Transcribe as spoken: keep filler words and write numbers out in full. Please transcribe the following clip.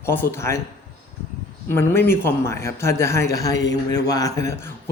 พอสุดท้าย มันไม่มีความหมายครับ ถ้าจะให้ก็ให้เองไม่ได้ว่านะ